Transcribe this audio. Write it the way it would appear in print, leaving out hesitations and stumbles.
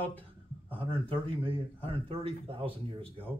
130,000 years ago.